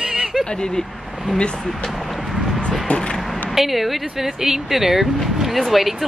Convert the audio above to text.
I did it. You missed it. Anyway, we just finished eating dinner. I'm just waiting to